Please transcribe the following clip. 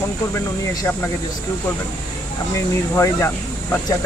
Phone করবেন, উনি এসে আপনাকে রেস্কিউ করবেন। আপনি নির্ভয়ে যান। বাচ্চাটা।